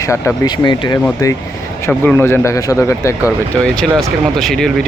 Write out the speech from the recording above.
7টা 20 মিনিটের মধ্যেই সবগুলো নৌযান ঢাকা সদরঘাট ত্যাগ করবে। তো এই ছিল আজকের মতো শিডিউল ভিডিও।